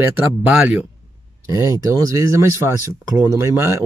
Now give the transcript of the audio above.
É trabalho. Então, às vezes é mais fácil. Clona uma imagem,